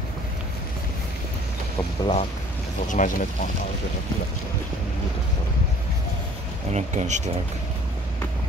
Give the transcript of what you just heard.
Geblakt. Volgens mij zijn het gewoon oudere plekken. En een kunstwerk.